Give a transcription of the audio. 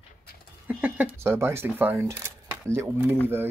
So I basically found a little mini version.